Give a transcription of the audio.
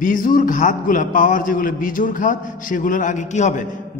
বিজোড় ঘাতগুলা, পাওয়ার যেগুলো বিজোড় ঘাত, সেগুলোর আগে কি হবে?